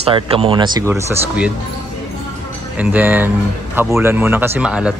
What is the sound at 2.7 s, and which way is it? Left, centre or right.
Speech, centre.